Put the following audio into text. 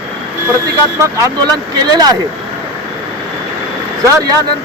प्रतिकात्मक आंदोलन केलेलं आहे. जर यानंतर